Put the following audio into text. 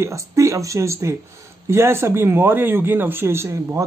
अस्थि अवशेष थे। यह सभी मौर्य युगीन अवशेष हैं। बहुत।